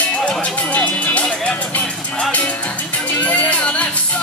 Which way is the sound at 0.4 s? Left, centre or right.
Left.